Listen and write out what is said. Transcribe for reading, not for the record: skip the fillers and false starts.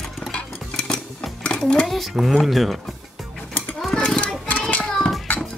重いですか？重いね。ママ、もう一回やろう。